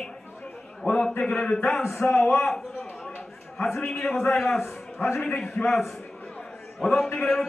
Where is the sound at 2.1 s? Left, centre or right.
Left.